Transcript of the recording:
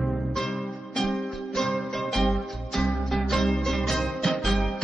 (no speech)